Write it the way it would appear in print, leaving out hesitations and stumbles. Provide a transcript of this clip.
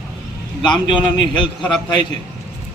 ગામજનોની health ખરાબ થાય છે.